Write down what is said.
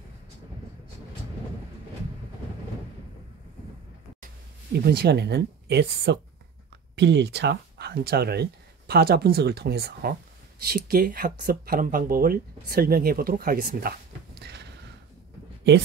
이번 시간에는 애석, 빌릴차 한자를 파자 분석을 통해서 쉽게 학습하는 방법을 설명해 보도록 하겠습니다.